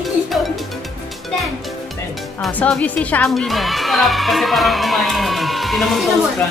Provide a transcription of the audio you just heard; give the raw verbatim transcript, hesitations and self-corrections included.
Ten. Ten. Oh, so obviously siya ang winner. Sarap kasi parang kumain ng ano, cinnamon toast crunch.